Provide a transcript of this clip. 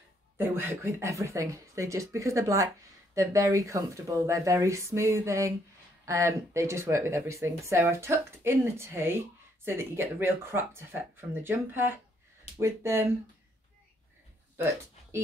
They work with everything. They just, because they're black, they're very comfortable, they're very smoothing. They just work with everything. So I've tucked in the tee so that you get the real cropped effect from the jumper with them. But